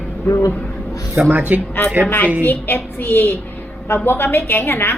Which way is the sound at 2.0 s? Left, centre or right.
Left.